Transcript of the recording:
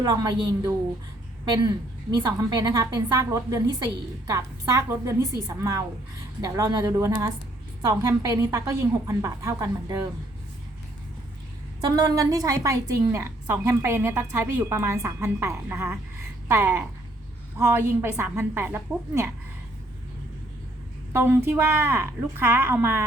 ลองมายิงดูเป็นมี2แคมเปญนะคะ เป็นซากรถเดือนที่ 4 กับซากรถเดือนที่ 4สำเนา เดี๋ยวเรามาจะดูนะคะ2แคมเปญนี้ตั๊กก็ยิง 6,000 บาทเท่ากันเหมือนเดิม จำนวนเงินที่ใช้ไปจริงเนี่ย2แคมเปญเนี่ยตั๊กใช้ไปอยู่ประมาณ 3,800 นะคะ แต่ พอยิงไป 3,800 แล้วปุ๊บเนี่ย ตรงที่ว่าลูกค้าเอามา